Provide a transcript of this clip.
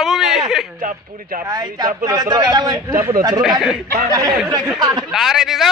Bumi. Cappu ni, cappu, cappu dokter. Cappu dokter. Tarik di.